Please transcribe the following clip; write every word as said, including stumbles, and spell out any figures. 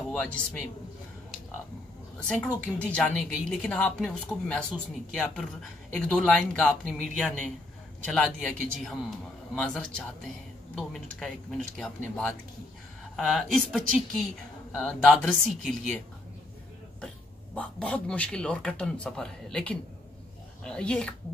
हुआ जिसमें सैकड़ों कीमती जानें गई, लेकिन आपने उसको भी महसूस नहीं किया। फिर एक दो लाइन का आपने मीडिया ने चला दिया कि जी हम माजरत चाहते हैं, दो मिनट का एक मिनट की आपने बात की। इस बच्ची की दादरसी के लिए बहुत मुश्किल और कठिन सफ़र है, लेकिन ये एक।